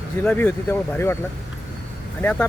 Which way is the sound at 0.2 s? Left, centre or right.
Centre.